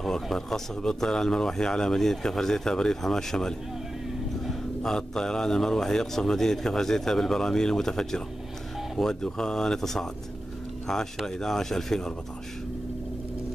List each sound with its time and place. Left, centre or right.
0.0 s speech: centre
11.2 s speech: centre